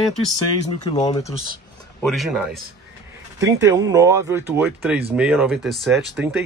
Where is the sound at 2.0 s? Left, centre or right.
Centre.